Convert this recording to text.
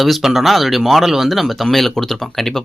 Service பண்ணுறோம்னா அதோடைய model வந்து நம்ம தம்மையில் கொடுத்துருப்போம். கண்டிப்பாக.